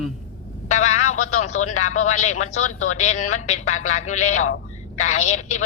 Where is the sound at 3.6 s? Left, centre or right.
Left.